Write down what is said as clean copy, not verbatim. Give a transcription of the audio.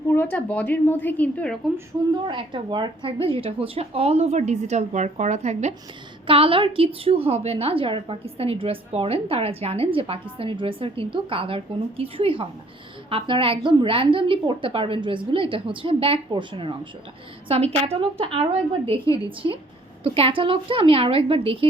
পুরোটা বডির মধ্যে কিন্তু এরকম সুন্দর একটা ওয়ার্ক থাকবে, যেটা হচ্ছে all over digital work করা থাকবে। কালার কিচ্ছু হবে না। যারা পাকিস্তানি ড্রেস পরেন তারা জানেন যে পাকিস্তানি ড্রেসের কিন্তু কালার কোনো কিছুই হয় না। আপনারা একদম র্যান্ডামলি পরতে পারবেন ড্রেসগুলো। এটা হচ্ছে ব্যাক পোর্শনের অংশটা। সো আমি ক্যাটালগটা আরও একবার দেখিয়ে দিচ্ছি। তো ক্যাটালগটা আমি আরও একবার দেখিয়ে